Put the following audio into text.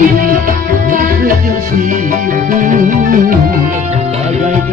Senyum simpul.